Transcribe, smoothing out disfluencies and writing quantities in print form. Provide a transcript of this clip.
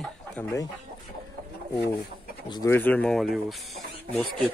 Também. Os dois irmãos ali, os mosqueteiros.